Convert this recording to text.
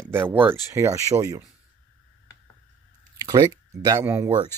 That works. Here, I'll show you. Click. That one works.